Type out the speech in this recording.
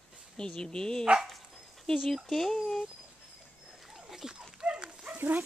Yes, you did. Yes, you did. Lucky, you like